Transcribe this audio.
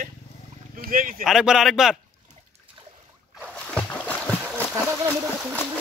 আরেকবার আরেকবার।